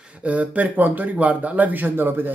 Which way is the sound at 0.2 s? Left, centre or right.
Right.